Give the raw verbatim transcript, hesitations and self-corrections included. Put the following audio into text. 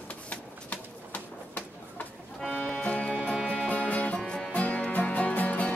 (no speech)